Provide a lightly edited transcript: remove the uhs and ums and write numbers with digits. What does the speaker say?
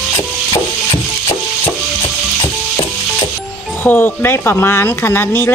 โขลกได้ประมาณขนาดนี้